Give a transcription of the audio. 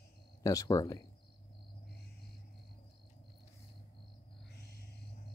Now squirrely.